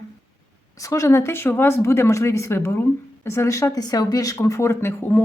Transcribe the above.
Схоже на те, що у вас буде можливість вибору залишатися у більш комфортних умовах.